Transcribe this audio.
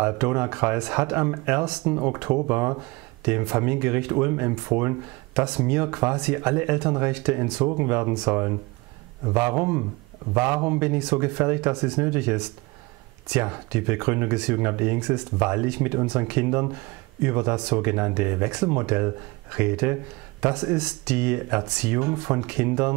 Alb-Donau-Kreis hat am 1. Oktober dem Familiengericht Ulm empfohlen, dass mir quasi alle Elternrechte entzogen werden sollen. Warum? Warum bin ich so gefährlich, dass es nötig ist? Tja, die Begründung des Jugendamt Ehings ist, weil ich mit unseren Kindern über das sogenannte Wechselmodell rede. Das ist die Erziehung von Kindern.